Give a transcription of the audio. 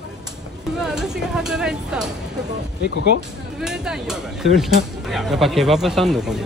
うわ、私が働いてたとこ。え、ここ？潰れたんよ。潰れた。やっぱケバブサンドかも。